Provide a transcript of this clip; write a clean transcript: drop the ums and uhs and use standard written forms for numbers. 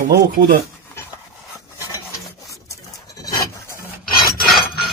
Нового хода.